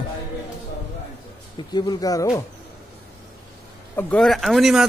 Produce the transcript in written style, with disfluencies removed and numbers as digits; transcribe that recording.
यो cable car हो। अब गएर आउने।